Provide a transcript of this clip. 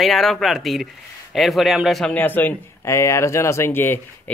তাইন আরো প্রার্থীর। এরপরে আমরার সামনে আছইন, আরোজন আছইন যে।